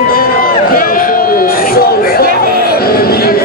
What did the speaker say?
Man out of California was so fucking happy to be.